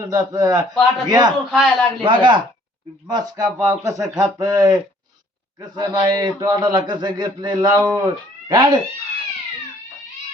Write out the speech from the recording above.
घ्या. पाटात ओढून खायला लागले. बघा मस्का पाव कसं खातय कसं नाही, तोंडाला कसं घेतलंय लावून काढ.